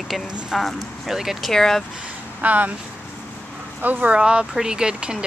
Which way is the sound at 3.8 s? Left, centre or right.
Right.